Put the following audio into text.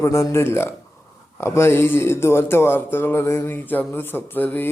പെടേണ്ടില്ല. അപ്പോൾ ഇതുപോലത്തെ വാർത്തകളറിയാൻ ഈ ചാനൽ സബ്സ്ക്രൈബ്.